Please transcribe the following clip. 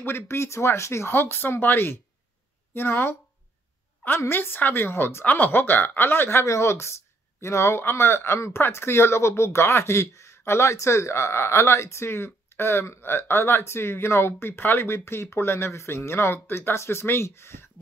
Would it be to actually hug somebody? You know, I miss having hugs. I'm a hugger. I like having hugs. You know, I'm practically a lovable guy. I like to, you know, be pally with people and everything. You know, that's just me.